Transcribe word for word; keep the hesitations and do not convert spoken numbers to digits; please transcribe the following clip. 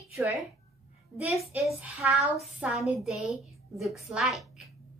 Picture, this is how sunny day looks like.